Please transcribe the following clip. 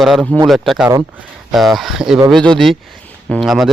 করার মূল একটা কারণ, এভাবে যদি আমাদের।